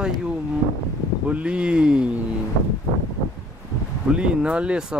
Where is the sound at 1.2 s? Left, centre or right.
Centre.